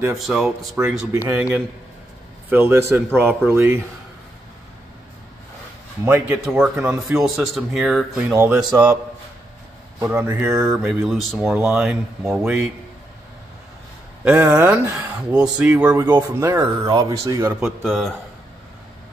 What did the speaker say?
Diffs out, the springs will be hanging. Fill this in properly. Might get to working on the fuel system here, clean all this up, put it under here, maybe lose some more line, more weight. And we'll see where we go from there. Obviously, you got to put the